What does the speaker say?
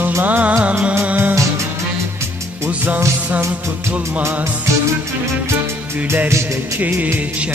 Olanı uzansan tutulmaz, güler de çiçek.